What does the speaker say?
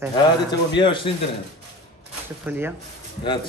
هذا تا هو 120 درهم. شوفوا ليا. هذا.